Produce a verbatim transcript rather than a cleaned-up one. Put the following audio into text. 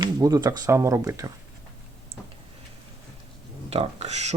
Буду так само робити. Так, що